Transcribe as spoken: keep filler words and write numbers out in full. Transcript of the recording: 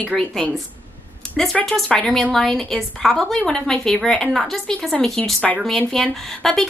Great things. This Retro Spider-Man line is probably one of my favorite, and not just because I'm a huge Spider-Man fan, but because